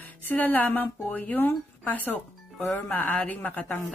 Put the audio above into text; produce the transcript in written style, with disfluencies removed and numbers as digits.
Sila lamang po yung pasok or maaaring makatanggap.